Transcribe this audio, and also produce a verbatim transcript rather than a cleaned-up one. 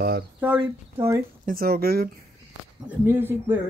Sorry, sorry. It's all good. The music, where